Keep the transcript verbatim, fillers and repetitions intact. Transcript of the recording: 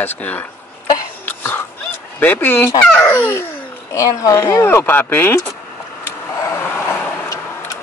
Asking her. Baby. And hold Hello, Poppy.